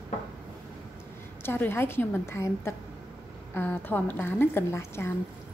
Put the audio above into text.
ចារួចហើយខ្ញុំបន្ថែមទឹកធម្មតាហ្នឹងកន្លះចាន។